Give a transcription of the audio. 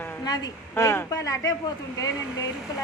నాది 1000 రూపాయలు అటే పోతుంటే నేను 1000 రూపాయలు.